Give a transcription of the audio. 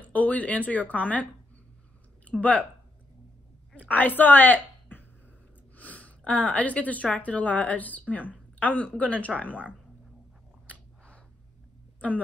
Always answer your comment, but I saw it. I just get distracted a lot. I just, you know, I'm gonna try more. I'm